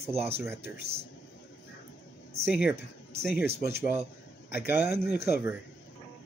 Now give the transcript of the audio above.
Velociraptors. Stay here, SpongeBob. I got under cover.